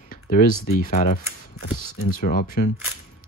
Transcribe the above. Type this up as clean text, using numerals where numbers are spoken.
There is the FATF insert option.